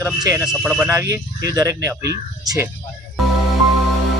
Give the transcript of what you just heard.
છે એને સફળ બનાવીએ એવી દરેકને અપીલ છે.